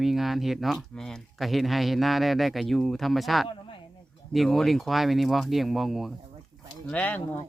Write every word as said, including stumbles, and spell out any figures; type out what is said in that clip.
มีงานเฮ็ดเนาะ แม่น ก็เฮ็ดให้เฮ็ดนาได้ได้ก็อยู่ธรรมชาติเลี้ยงงัวเลี้ยงควายไปนี่บ่เลี้ยงบ่งัว และงัว